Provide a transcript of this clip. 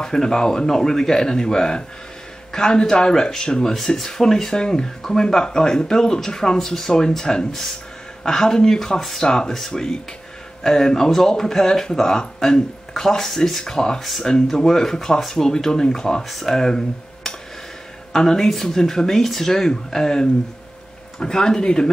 About and not really getting anywhere. Kind of directionless. It's a funny thing, coming back, like the build up to France was so intense. I had a new class start this week. I was all prepared for that, and class is class, and the work for class will be done in class. And I need something for me to do. I kind of need a